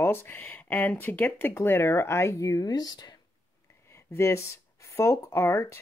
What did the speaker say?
And to get the glitter, I used this FolkArt